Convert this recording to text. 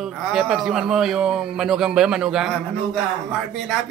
Kuya Paps, yung ano mo, yung manugang ba yun? Manugang? Manugang. Marvin, happy.